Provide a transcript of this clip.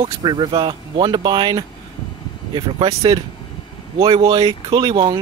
Hawkesbury River, Wondabyne, if requested, Woy Woy, Koolewong,